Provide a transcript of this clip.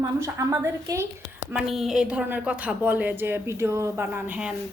মানুষ আমাদেরকেই মানে এই ধরনের কথা বলে যে ভিডিও বানান, হ্যান।